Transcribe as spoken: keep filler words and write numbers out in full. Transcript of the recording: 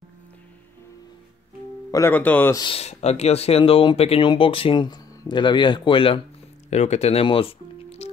Hola con todos, aquí haciendo un pequeño unboxing de la vieja escuela, de lo que tenemos.